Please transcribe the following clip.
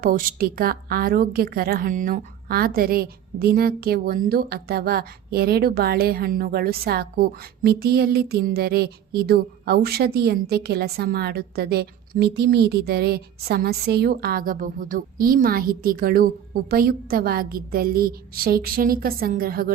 ಪೌಷ್ಟಿಕ, ಆರೋಗ್ಯಕರ ಹಣ್ಣು. ಆದರೆ ದಿನಕ್ಕೆ ಒಂದು ಅಥವಾ ಎರಡು ಬಾಳೆಹಣ್ಣುಗಳು ಸಾಕು. ಮಿತಿಯಲ್ಲಿ ತಿಂದರೆ ಇದು ಔಷಧಿಯಂತೆ ಕೆಲಸ ಮಾಡುತ್ತದೆ. ಮಿತಿ ಮೀರಿದರೆ ಸಮಸ್ಯೆಯೂ ಆಗಬಹುದು. ಈ ಮಾಹಿತಿಗಳು ಉಪಯುಕ್ತವಾಗಿದ್ದಲ್ಲಿ ಶೈಕ್ಷಣಿಕ ಸಂಗ್ರಹಗಳು.